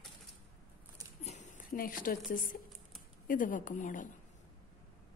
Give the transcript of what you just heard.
Next వచ్చేసి ఇది ఒక మోడల్.